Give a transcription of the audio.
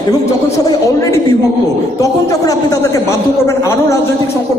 এবং যখন সবাই অলরেডি বিভক্ত, তখন যখন আপনি তাদেরকে বাধ্য করবেন আরো রাজনৈতিক সংকট।